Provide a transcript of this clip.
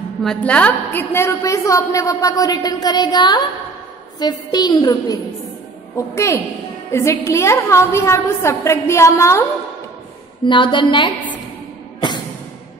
मतलब कितने रुपीज वो अपने पापा को रिटर्न करेगा? 15 rupees. Okay, is it clear how we have to subtract the amount? Now the next.